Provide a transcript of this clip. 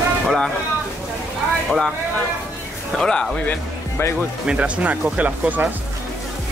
Hola. Hola. Hola, muy bien. Very good. Mientras una coge las cosas.